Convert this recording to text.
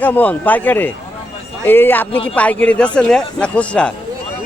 মন পাইকারি। এই আপনি কি পাইকারি দিচ্ছেন না খুচরা?